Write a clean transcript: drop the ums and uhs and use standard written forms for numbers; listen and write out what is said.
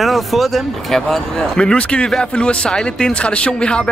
Hvordan har du fået dem? Jeg kan bare det der. Men nu skal vi i hvert fald ud og sejle. Det er en tradition, vi har.